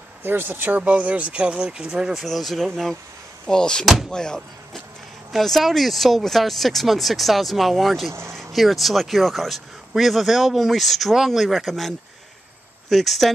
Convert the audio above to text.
There's the turbo, there's the catalytic converter for those who don't know. All a smart layout. Now this Audi is sold with our 6-month, 6,000 mile warranty here at Select Eurokars. We have available, and we strongly recommend, the extended